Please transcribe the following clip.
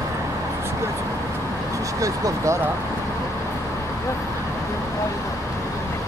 Sushi kaysi bak dara.